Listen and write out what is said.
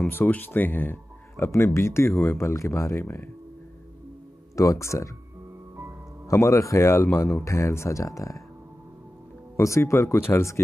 हम सोचते हैं अपने बीते हुए पल के बारे में, तो अक्सर हमारा ख्याल मानो ठहर सा जाता है। उसी पर कुछ अर्ज़।